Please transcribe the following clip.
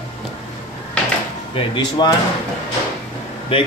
Okay, this one, they